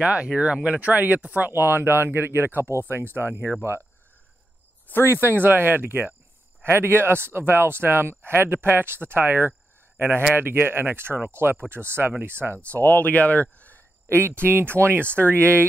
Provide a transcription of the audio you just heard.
Got here, I'm going to try to get the front lawn done, get a couple of things done here, but three things that I had to get. Had to get a valve stem, had to patch the tire, and I had to get an external clip, which was 70 cents. So all together, 18, 20 is 38.